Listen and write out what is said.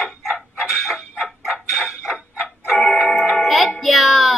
Hết giờ.